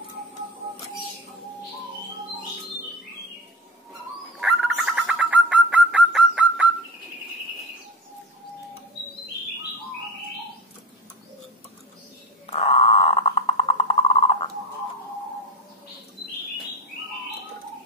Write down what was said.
(no speech)